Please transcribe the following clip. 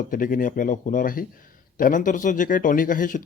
त्या ठिकाणी आपल्याला होणार आहे. त्यानंतरचं जे काही टॉनिक आहे.